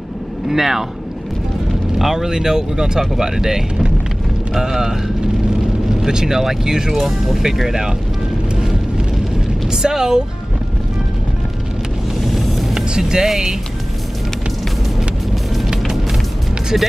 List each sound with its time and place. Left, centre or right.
0.5 s speech: centre
2.0 s speech: centre
6.9 s speech: centre
8.5 s vehicle: right
9.7 s speech: centre
12.2 s music: centre
12.7 s speech: right